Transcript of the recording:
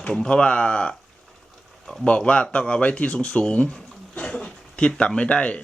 ผมเพราะว่า บอกว่าต้องเอาไว้ที่สูงๆ ที่ต่ำไม่ได้